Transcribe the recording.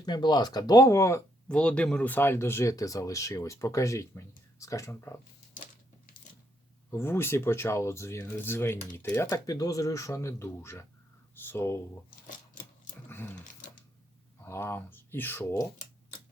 Мені, будь ласка, довго Володимиру Сальдо жити залишилось? Покажіть мені. Скажу вам правду. В усі почало дзвеніти. Я так підозрюю, що не дуже. Соло. І що?